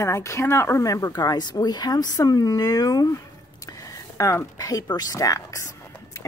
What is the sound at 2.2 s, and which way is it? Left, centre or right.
Speech, left.